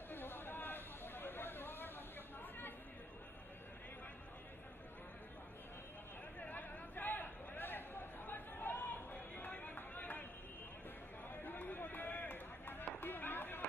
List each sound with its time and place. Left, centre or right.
0.1 s a sound: left
6.4 s chatter: left
11.4 s run: left